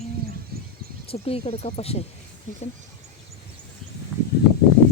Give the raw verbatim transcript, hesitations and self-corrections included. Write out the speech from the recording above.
सगळीकडं कपाशी आहे, ठीक आहे ना?